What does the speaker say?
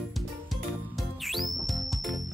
(no speech)